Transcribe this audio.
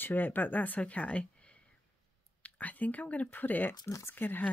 To it, but that's okay. I think I'm going to put it, let's get her.